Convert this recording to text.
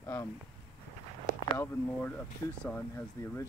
Calvin Lord of Tucson has the original.